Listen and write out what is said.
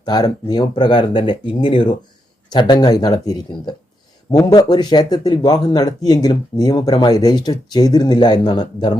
താരം നിയമപ്രകാരം തന്നെ ഇങ്ങനെയൊരു ചടങ്ങായി നടത്തിയിരിക്കുന്നത്. മുമ്പ് ഒരു ക്ഷേത്രത്തിൽ വിവാഹം നടത്തിയെങ്കിലും നിയമപരമായി രജിസ്റ്റർ ചെയ്തിരുന്നില്ല എന്നാണ്.